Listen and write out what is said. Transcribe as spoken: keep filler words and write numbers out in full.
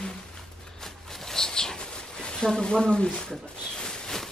Patrzcie. Trzeba to w ładną miskę dać.